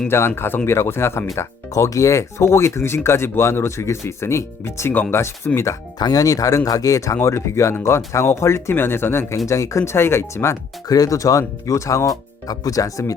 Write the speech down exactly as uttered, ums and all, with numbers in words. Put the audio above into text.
굉장한 가성비라고 생각합니다. 거기에 소고기 등심까지 무한으로 즐길 수 있으니 미친 건가 싶습니다. 당연히 다른 가게의 장어를 비교하는 건 장어 퀄리티 면에서는 굉장히 큰 차이가 있지만 그래도 전 요 장어 나쁘지 않습니다.